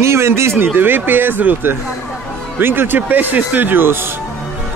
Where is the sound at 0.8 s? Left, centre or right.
Right.